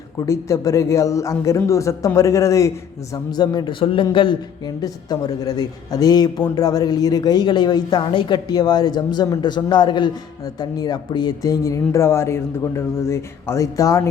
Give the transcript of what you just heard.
குடித்த பிறகு அங்கிருந்து ஒரு சத்தம் வருகிறது, ஜம்ஜம் என்று சொல்லுங்கள் என்று சத்தம் வருகிறது. அதே போன்று அவர்கள் இரு கைகளை வைத்து அணை கட்டியவாறு ஜம்ஜம் என்று சொன்னார்கள். அந்த தண்ணீர் அப்படியே தேங்கி நின்றவாறு இருந்து கொண்டிருந்தது. அதைத்தான்.